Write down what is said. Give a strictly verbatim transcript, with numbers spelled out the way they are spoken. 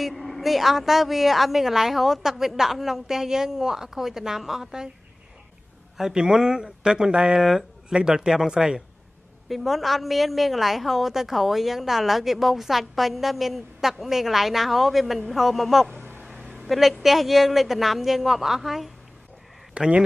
នេះអស់ទៅវាអត់មានកន្លែងហូរទឹកវាដក់ក្នុងផ្ទះយើងងក់ខូចដំណាំអស់ទៅ។ ហើយពីមុនទឹកមិនដែលលិចដល់ផ្ទះបងស្រី? ពីមុនអត់មានមានកន្លែងហូរទៅក្រោយអញ្ចឹងដល់ឥឡូវគេបូសខ្សាច់ពេញទៅមានទឹកមានកន្លែងណាហូរវាមិនហូរមកមុខវាលិចផ្ទះយើងលិចដំណាំយើងងាប់អស់ហើយ។ ខាង។